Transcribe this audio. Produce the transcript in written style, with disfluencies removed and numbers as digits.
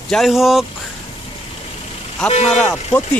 যাই হোক, আপনারা প্রতি